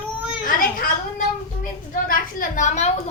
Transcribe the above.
আরে খালুর নাম তুমি তো রাখছিলে নামাউল।